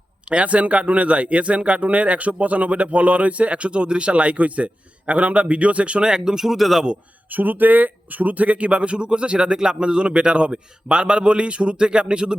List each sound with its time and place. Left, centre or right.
0.3 s a man's voice: right; by 6.8 s centre
7.3 s a man's voice: right; by 12.4 s centre